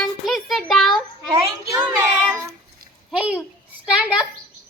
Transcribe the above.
Please sit down. Thank you, ma'am. Hey, you, stand up.